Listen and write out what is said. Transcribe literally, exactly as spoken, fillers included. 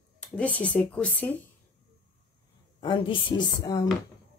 This is egusi, and this is um.